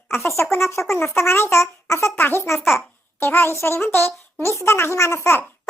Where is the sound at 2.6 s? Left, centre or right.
Centre.